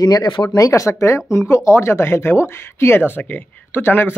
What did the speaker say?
Engineer afford नहीं कर सकते हैं उनको और ज़्यादा हेल्प है वो किया जा सके। तो चैनल को।